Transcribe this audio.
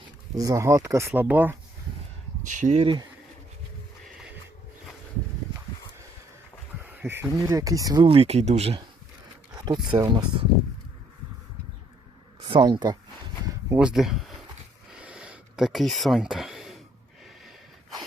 Загадка слаба. Чері. Ефемір якийсь великий дуже. Хто це у нас? Санька. Ось де такий Санька.